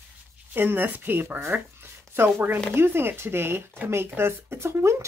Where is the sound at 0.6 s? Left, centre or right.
Right.